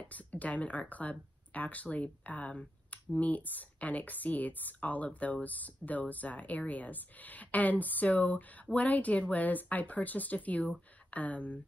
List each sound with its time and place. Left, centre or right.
0.0 s speech: left